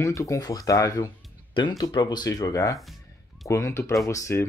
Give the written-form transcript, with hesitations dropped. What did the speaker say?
Muito confortável, tanto para você jogar quanto para você